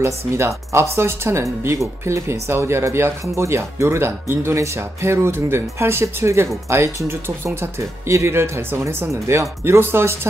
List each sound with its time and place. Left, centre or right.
0.0 s speech: right